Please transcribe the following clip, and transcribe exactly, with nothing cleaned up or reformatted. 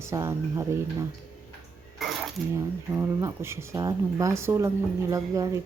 Sa ano, harina. Ayan, hinulma ko siya sa ano, baso lang yung nilagay.